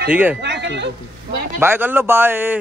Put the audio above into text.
ठीक है, बाय कर लो, बाय।